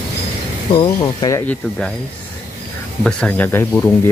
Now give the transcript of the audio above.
Oh, kayak gitu guys. Besarnya guys burung dia.